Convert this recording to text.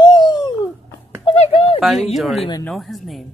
Oh my god! You don't even know his name.